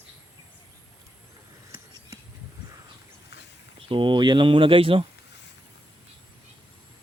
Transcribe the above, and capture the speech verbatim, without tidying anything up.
So yan lang muna guys, no.